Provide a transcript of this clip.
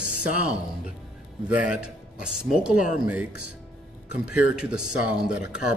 Sound that a smoke alarm makes compared to the sound that a carbon